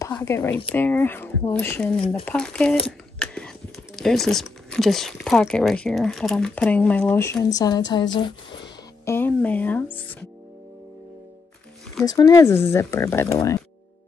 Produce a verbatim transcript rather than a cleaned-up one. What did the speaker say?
Pocket right there, lotion in the pocket. There's this just pocket right here that I'm putting my lotion, sanitizer, and mask. This one has a zipper, by the way.